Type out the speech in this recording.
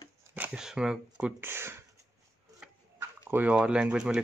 इसमें कुछ कोई और लैंग्वेज में।